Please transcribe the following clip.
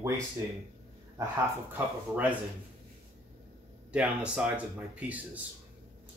Wasting a half a cup of resin down the sides of my pieces.